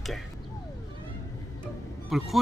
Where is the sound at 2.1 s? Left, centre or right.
Centre.